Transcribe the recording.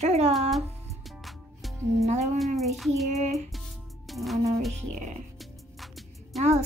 Shirt off. Another one over here, and one over here. Now.